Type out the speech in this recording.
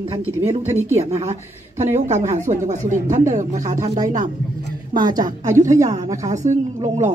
ท่านกิติเวช รุ่งธนีเกียรตินะคะท่านนายกองค์การบริหารส่วนจังหวัดสุรินทร์ท่านเดิมนะคะท่านได้นำ มาจากอยุธยานะคะซึ่งลงหล่อ